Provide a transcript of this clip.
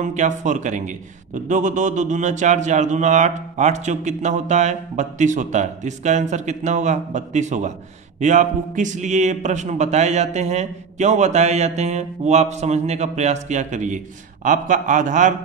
हम क्या 4 करेंगे। तो 2 को 2, 2 दूना 4, 4 दूना 8, 8 चौक कितना होता है, 32 होता है। तो इसका आंसर कितना होगा, 32 होगा। ये आपको किस लिए ये प्रश्न बताए जाते हैं, क्यों बताए जाते हैं, वो आप समझने का प्रयास किया करिए। आपका आधार।